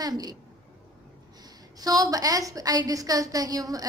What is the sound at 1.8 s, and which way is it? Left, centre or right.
A woman's voice, right.